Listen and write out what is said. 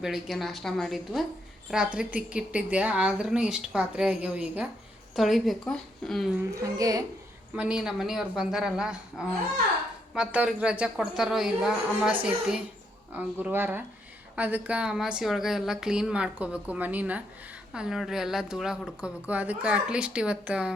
ಬೆಳಿಗ್ಗೆ ನಾಷ್ಟ ಮಾಡಿದ್ವು, ರಾತ್ರಿ ತಿಕ್ಕಿಟ್ಟಿದ್ದೆ, ಆದ್ರೂ ಇಷ್ಟು ಪಾತ್ರೆ ಆಗ್ಯಾವ, ಈಗ ತೊಳಿಬೇಕು. ಹಾಗೆ ನಮ್ಮ ಮನೆಯವ್ರು ಬಂದಾರಲ್ಲ, ಮತ್ತು ಅವ್ರಿಗೆ ರಜೆ ಕೊಡ್ತಾರೋ ಇಲ್ಲ, ಅಮಾಸೆ ಐತಿ ಗುರುವಾರ. ಅದಕ್ಕೆ ಅಮಾಸೆ ಒಳಗೆ ಎಲ್ಲ ಕ್ಲೀನ್ ಮಾಡ್ಕೋಬೇಕು ಮನಿನ. ಅಲ್ಲಿ ನೋಡ್ರಿ, ಎಲ್ಲ ಧೂಳ ಹುಡ್ಕೋಬೇಕು. ಅದಕ್ಕೆ ಅಟ್ಲೀಸ್ಟ್ ಇವತ್ತು.